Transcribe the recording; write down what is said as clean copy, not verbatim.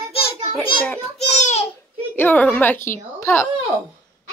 Watch out. You're a mucky pup. Oh.